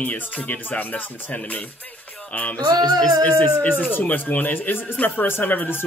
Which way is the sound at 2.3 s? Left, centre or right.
Left.